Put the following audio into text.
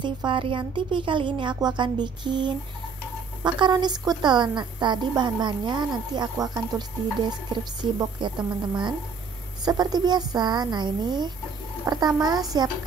Sifarian TV. Kali ini aku akan bikin makaroni skutel. Nah, tadi bahan-bahannya nanti aku akan tulis di deskripsi box ya teman-teman. Seperti biasa, nah ini pertama siapkan.